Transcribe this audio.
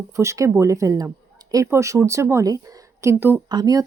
ফুসকে বলে ফেললাম। এরপর সূর্য বলে, কিন্তু আমিও।